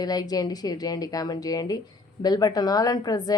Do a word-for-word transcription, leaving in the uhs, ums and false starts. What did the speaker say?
Like చేయండి, share చేయండి, comment చేయండి, bell button all and press.